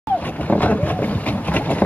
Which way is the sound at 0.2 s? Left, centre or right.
Left.